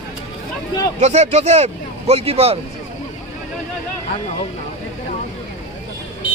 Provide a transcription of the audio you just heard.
Joseph, Joseph goalkeeper.